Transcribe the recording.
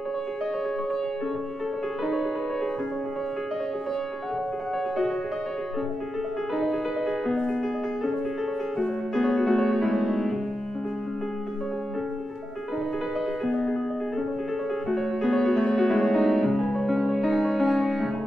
(no speech)